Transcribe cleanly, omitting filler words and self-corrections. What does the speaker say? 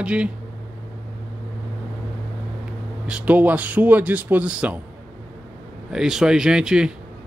Estou à sua disposição. É isso aí, gente.